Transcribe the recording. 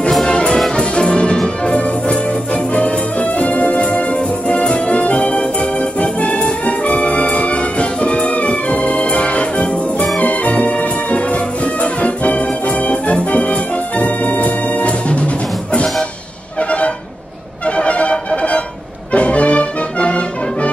(no speech)